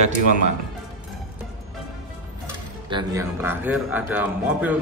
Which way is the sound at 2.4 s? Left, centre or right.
Centre.